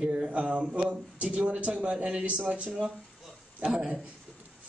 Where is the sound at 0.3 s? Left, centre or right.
Right.